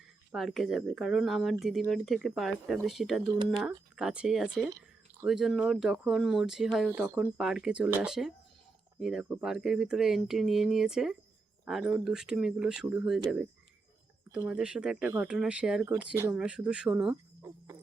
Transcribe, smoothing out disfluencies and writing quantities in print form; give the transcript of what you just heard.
পার্কে যাবে, কারণ আমার দিদি বাড়ি থেকে পার্কটা বেশিটা দূর না, কাছেই আছে। ওই জন্য ওর যখন মর্জি হয় ও তখন পার্কে চলে আসে। এই দেখো পার্কের ভিতরে এন্ট্রি নিয়ে নিয়েছে, আর ওর দুষ্টুমিগুলো শুরু হয়ে যাবে। তোমাদের সাথে একটা ঘটনা শেয়ার করছি, তোমরা শুধু শোনো।